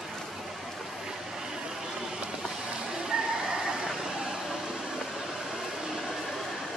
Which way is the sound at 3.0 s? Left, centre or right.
Centre.